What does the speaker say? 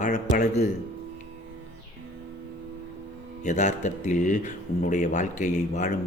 வாழ பழகு. யதார்த்தத்தில் உன்னுடைய வாழ்க்கையை வாழும்.